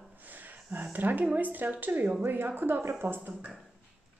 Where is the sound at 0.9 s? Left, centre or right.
Right.